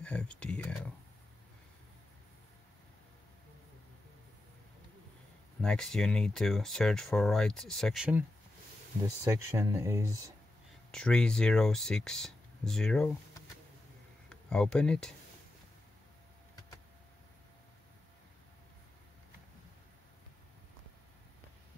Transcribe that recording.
FDL. Next you need to search for right section. This section is 3060. Open it.